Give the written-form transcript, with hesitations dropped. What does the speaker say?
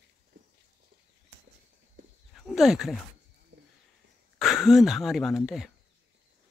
상당히 크네요. 큰 항아리 많은데.